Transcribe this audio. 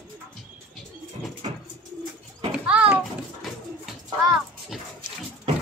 Oh. Oh.